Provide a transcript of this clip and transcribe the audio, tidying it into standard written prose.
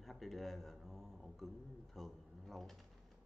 HDD là nó ổ cứng thường nó lâu.